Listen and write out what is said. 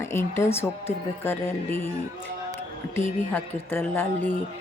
Entrance ಹೋಗ್ತಿರ್ಬೇಕಾದ್ರೆ ಅಲ್ಲಿ TV ಹಾಕಿರ್ತಾರಲ್ಲ, ಅಲ್ಲಿ.